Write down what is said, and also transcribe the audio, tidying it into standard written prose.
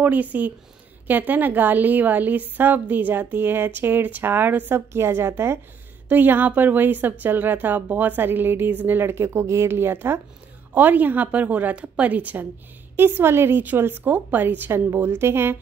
थोड़ी सी कहते हैं ना गाली वाली सब दी जाती है, छेड़छाड़ सब किया जाता है। तो यहाँ पर वही सब चल रहा था। बहुत सारी लेडीज़ ने लड़के को घेर लिया था और यहाँ पर हो रहा था परिछन। इस वाले रिचुअल्स को परिछन बोलते हैं।